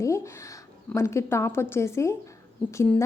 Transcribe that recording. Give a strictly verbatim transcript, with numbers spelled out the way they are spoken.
మనకి టాప్ వచ్చేసి కింద.